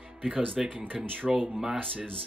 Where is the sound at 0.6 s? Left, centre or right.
Right.